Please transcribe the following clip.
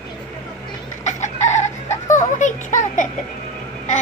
Oh my god.